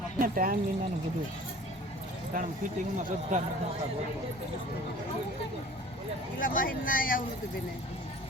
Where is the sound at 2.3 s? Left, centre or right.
Right.